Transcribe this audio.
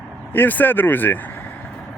І все, друзі.